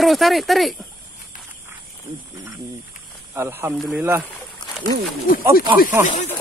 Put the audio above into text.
Terus tarik, tarik. Alhamdulillah. Oh.